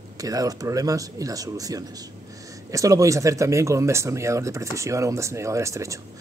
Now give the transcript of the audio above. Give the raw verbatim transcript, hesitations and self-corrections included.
que da los problemas y las soluciones. Esto lo podéis hacer también con un destornillador de precisión o un destornillador estrecho.